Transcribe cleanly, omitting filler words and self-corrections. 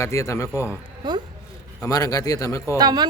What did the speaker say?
ગાતીએ તમે કહો. હમ? અમારા ગાતીએ તમે કહો. તમને.